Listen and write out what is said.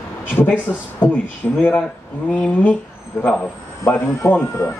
Și puteai să spui și nu era nimic grav, ba din contră.